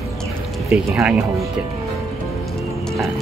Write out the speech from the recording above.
4 5 6 7